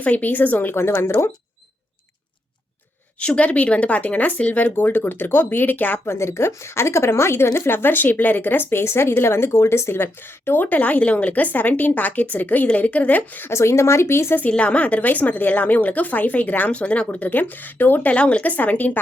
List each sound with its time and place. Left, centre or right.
0.0 s a woman's voice: left
0.8 s speech: left
3.2 s a woman's voice: left
6.1 s speech: left
8.7 s a woman's voice: left
13.5 s speech: left
14.5 s a woman's voice: left
18.1 s a woman's voice: left